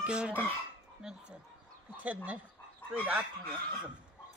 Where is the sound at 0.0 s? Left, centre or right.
Centre.